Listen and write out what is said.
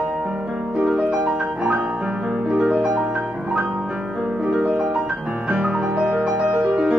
(no speech)